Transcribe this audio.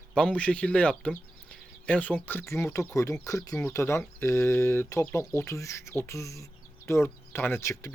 Ben bu şekilde yaptım. En son 40 yumurta koydum. 40 yumurtadan toplam 33-34 tane çıktı.